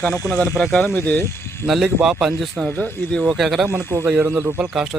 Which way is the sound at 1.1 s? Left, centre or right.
Left.